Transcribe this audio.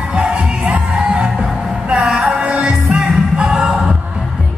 Now I really sing.